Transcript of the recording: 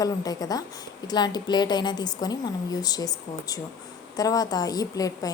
ఉంటాయి కదా, ఇట్లాంటి ప్లేట్ అయినా తీసుకొని మనం యూస్ చేసుకోవచ్చు. తర్వాత ఈ ప్లేట్ పైన.